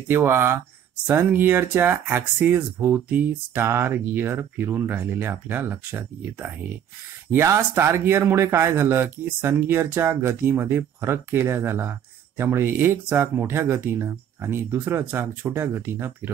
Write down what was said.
तेव्हा सन गिअरच्या ॲक्सिस भोवती star gear फिरून राहिलेले आपल्या लक्षात येत आहे. या स्टार गिअरमुळे काय झालं की सन गिअरच्या गतीमध्ये फरक केला झाला, त्यामुळे एक चाक मोठ्या गतीनं आणि दुसरं चाक छोट्या गतीनं फिरत.